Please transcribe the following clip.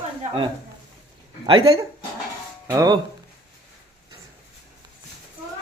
હા, આવી જાય. હો.